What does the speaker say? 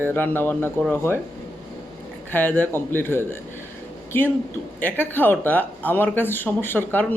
রান্না বান্না করা হয়, খাওয়া দাওয়া কমপ্লিট হয়ে যায়। কিন্তু একা খাওয়াটা আমার কাছে সমস্যার কারণ।